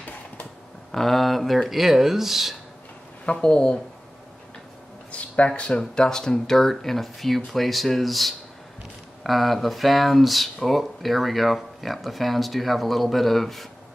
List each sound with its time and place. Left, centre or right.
0.9 s speech: centre
3.3 s speech: centre
5.1 s a sound: left
5.5 s speech: left
5.8 s speech: centre